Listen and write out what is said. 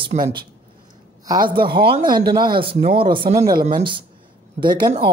As the horn antenna has no resonant elements, they can